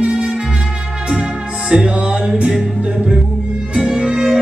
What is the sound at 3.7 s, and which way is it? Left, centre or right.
Music, centre.